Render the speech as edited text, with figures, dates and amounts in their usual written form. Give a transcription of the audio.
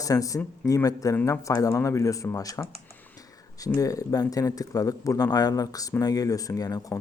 AdSense'in nimetlerinden faydalanabiliyorsun başkan. Şimdi Ben 10'e tıkladık. Buradan ayarlar kısmına geliyorsun gene.